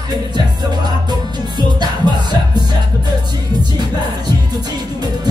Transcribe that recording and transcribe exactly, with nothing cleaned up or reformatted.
跟着加萨瓦公布说大话，下不下不的气不气派，气做气度。